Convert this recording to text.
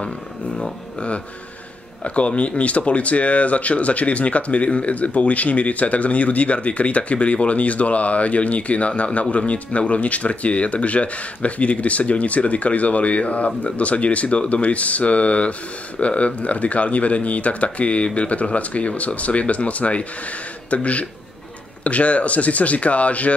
No, jako místo policie začaly vznikat pouliční milice, takzvaný rudý gardy, který taky byli volený z dola dělníky na úrovni čtvrti. Takže ve chvíli, kdy se dělníci radikalizovali a dosadili si do milic radikální vedení, tak taky byl Petrohradský sovět bezmocný. Takže se sice říká, že